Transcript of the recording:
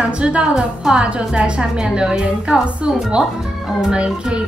想知道的话，就在下面留言告诉我，我们可以。